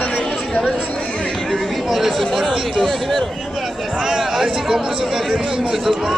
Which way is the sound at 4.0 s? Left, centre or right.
Centre.